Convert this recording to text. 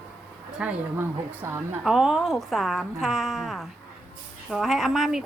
ใช่เหรอมั้ง63อ่ะ อ๋อ63ค่ะ ขอให้อาม่ามี